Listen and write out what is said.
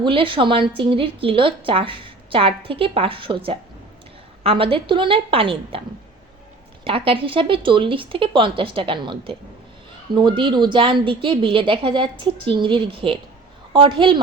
আঙুলের সমান চিংড়ির কিলো 400 থেকে 500 আমাদের তুলনায় পানির দাম। টাকার হিসাবে 40 থেকে 50 টাকার মধ্যে। নদীর উজান দিকে বিলে দেখা যাচ্ছে চিংড়ির ঘের, অঢেল।